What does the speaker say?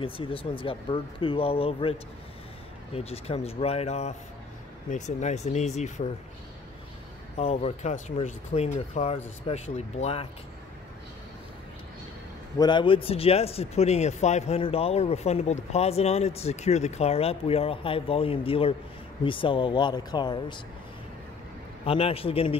You can see this one's got bird poo all over it. It just comes right off. Makes it nice and easy for all of our customers to clean their cars, especially black. What I would suggest is putting a $500 refundable deposit on it to secure the car up. We are a high volume dealer. We sell a lot of cars. I'm actually going to be